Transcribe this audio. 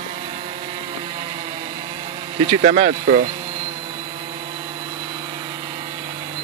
Kicsit emeld föl.